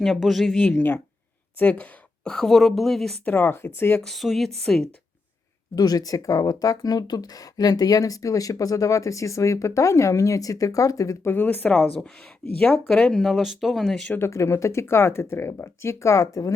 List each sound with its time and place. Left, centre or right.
0.0 s speech: centre
0.8 s a woman's voice: left; by 2.5 s centre
2.5 s speech: centre
3.2 s speech: left
4.0 s speech: centre
5.7 s speech: left
11.3 s speech: left
12.5 s speech: centre
14.3 s speech: left